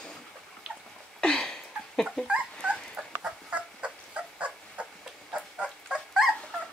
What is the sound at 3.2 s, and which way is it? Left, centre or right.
Dog, right.